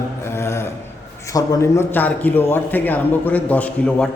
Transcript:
সর্বনিম্ন 4 কিলোওয়াট থেকে আরম্ভ করে 10 কিলোওয়াট।